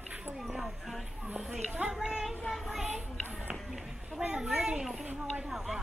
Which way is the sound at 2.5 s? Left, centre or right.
Centre.